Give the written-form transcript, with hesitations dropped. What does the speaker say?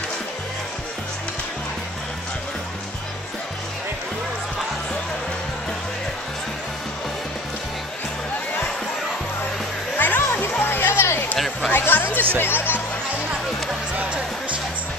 I know, he told me yesterday. Enterprise. I got him to do it.